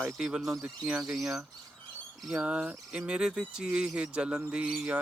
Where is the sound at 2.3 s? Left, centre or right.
Right.